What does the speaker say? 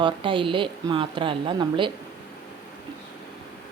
Tile മാത്രമല്ല, നമ്മൾ.